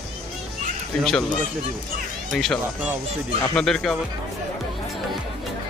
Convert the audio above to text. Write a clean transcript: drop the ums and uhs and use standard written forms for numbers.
ইনশাল্লাহ। আসলে দিব। ইনশাল্লাহ। আপনারা অবশ্যই দিবেন। আপনাদেরকে।